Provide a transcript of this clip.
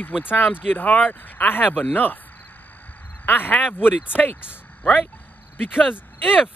When times get hard, I have enough. I have what it takes, right? Because if